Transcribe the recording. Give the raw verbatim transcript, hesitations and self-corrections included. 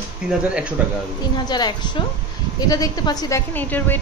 তিন হাজার একশো টাকা আসবে। তিন হাজার একশো। এটা দেখতে পাচ্ছি, দেখেন এটার ওয়েট।